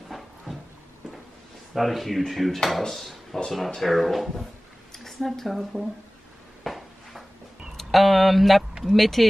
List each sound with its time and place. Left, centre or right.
1.8 s speech: centre
6.6 s a sound: centre
7.7 s speech: centre